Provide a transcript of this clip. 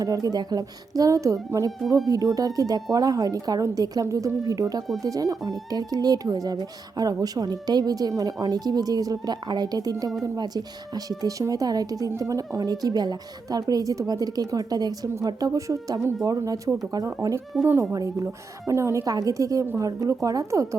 আর কি দেখালাম। জানো তো, মানে পুরো ভিডিওটা আর কি করা হয়নি, কারণ দেখলাম যদি আমি ভিডিওটা করতে যাই না অনেকটা আর কি লেট হয়ে যাবে। আর অবশ্য অনেকটাই বেজে, মানে অনেকই বেজে গেছিলো, প্রায় 2:30 3টে মতন বাজে। আর শীতের সময় তো 2:30 3টে মানে অনেকই বেলা। তারপরে এই যে তোমাদেরকে এই ঘরটা দেখছিলাম, ঘরটা অবশ্য তেমন বড় না, ছোটো, কারণ অনেক পুরনো ঘর এগুলো, মানে অনেক আগে থেকে ঘরগুলো করা তো।